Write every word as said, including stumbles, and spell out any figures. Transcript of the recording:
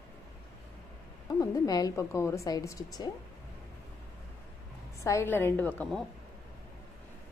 வந்து மேல் பக்கம் ஒரு சைடு ஸ்டிச்சு, சைடில் ரெண்டு பக்கமும்.